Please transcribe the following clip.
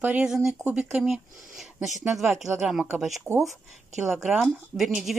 Порезанный кубиками. Значит, на 2 килограмма кабачков, килограмм, вернее,